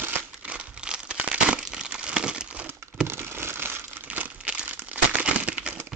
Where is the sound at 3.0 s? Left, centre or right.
Right.